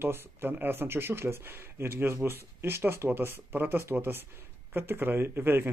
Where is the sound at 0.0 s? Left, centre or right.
Right.